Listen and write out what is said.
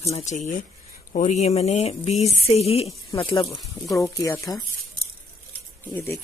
रखना चाहिए। और ये मैंने बीज से ही मतलब ग्रो किया था। ये देखिए।